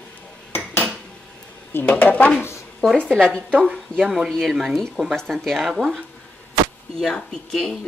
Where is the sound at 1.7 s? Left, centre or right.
Left.